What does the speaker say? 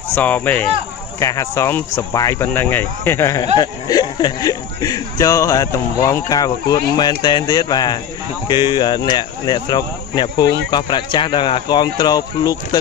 សមទេការហាត់សមសបាយប៉ុណ្ណឹងឯងចូលតម្រាំការប្រកួតមែនតែនទៀតបាទគឺអ្នកស្រុកអ្នកភូមិកោះប្រាក់ចាស់ដល់គាំទ្រភ្លុកទឹក។